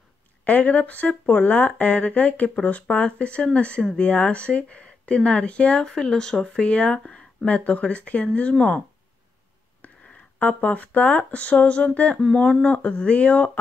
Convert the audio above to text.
Έγραψε πολλά έργα και προσπάθησε να συνδυάσει την αρχαία φιλοσοφία με το χριστιανισμό. Από αυτά σώζονται μόνο δύο.